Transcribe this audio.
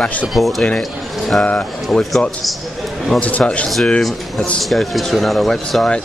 Flash support in it. We've got multi-touch zoom. Let's go through to another website.